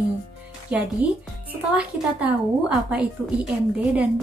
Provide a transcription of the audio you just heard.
Jadi, setelah kita tahu apa itu IMD dan